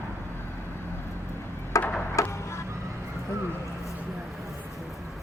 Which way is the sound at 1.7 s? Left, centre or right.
Left.